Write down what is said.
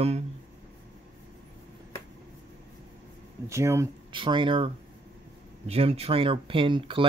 Gym trainer pin collection.